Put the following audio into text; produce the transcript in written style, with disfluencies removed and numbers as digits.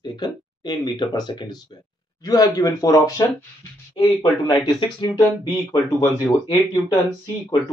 taken 10 meter per second square. You have given four options: A equal to 96 Newton, B equal to 108 Newton, C equal to